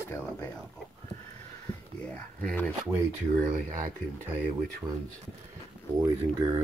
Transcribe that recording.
Still available. Yeah, and it's way too early. I couldn't tell you which ones boys and girls.